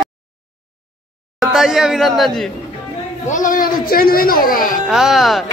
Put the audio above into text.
बताइए अभिनंदन जी। बोलो ये तो चेंज नहीं ना होगा। हाँ।